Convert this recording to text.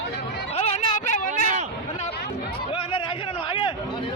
అన్న, అన్న, రాజేష్ ఆగే.